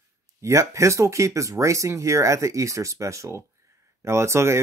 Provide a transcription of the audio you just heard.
Yep, Pistol Keep is racing here at the Easter special. Now let's look at